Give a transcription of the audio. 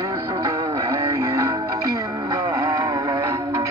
Mistletoe hanging in the hall.